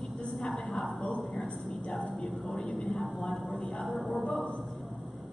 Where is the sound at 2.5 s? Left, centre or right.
Centre.